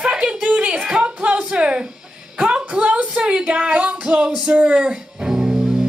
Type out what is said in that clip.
Fucking do this! Come closer! Come closer, you guys! Come closer.